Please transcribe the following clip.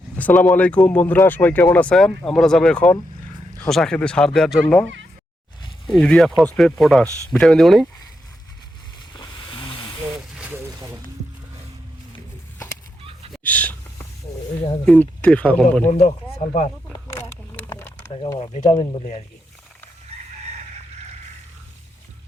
আসসালামু আলাইকুম বন্ধুরা, সবাই কেমন আছেন? আমরা যাবো এখন শশা খেতে সার দেওয়ার জন্য। Urea, phosphate, potash, vitamin দেবো নি। ইন্তেফা কোম্পানি। গন্ধক, সালফার, ভিটামিন বলি আর কি।